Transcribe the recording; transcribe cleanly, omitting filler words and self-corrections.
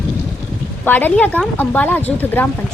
વાડલિયા ગામ અંબાલા જૂથ ગ્રામ.